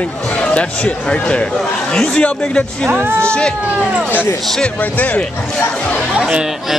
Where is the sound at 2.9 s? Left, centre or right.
Right.